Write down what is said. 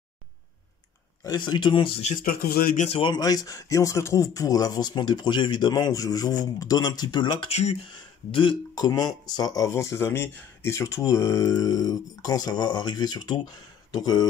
Allez, salut tout le monde, j'espère que vous allez bien, c'est Warm Ice et on se retrouve pour l'avancement des projets évidemment. Je vous donne un petit peu l'actu de comment ça avance les amis et surtout quand ça va arriver surtout. Donc.